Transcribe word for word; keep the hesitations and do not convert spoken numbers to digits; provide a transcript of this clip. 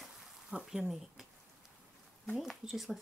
up your neck. Right, if you just lift